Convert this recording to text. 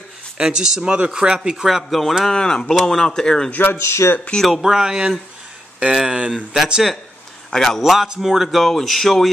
And just some other crappy crap going on. I'm blowing out the Aaron Judge shit, Pete O'Brien, and that's it. I got lots more to go and show you.